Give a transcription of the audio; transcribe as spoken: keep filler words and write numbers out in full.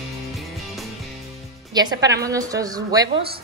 Ya separamos nuestros huevos.